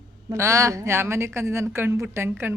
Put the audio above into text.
ಯಾಮನೆ ಕಂದು ನನ್ನ ಕಣ್ಬಿಟ್ಟು ಹಂಗೆ ಕಣ್.